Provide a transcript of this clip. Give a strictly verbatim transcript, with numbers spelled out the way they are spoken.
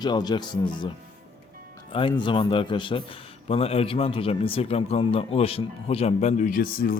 Alacaksınızdır. Aynı zamanda arkadaşlar, bana Ercüment Hocam Instagram kanalından ulaşın. Hocam, ben de ücretsiz yıldız